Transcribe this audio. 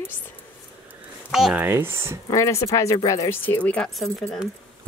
Nice. We're going to surprise our brothers too. We got some for them.